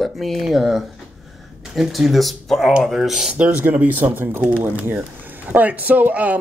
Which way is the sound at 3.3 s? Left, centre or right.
Right.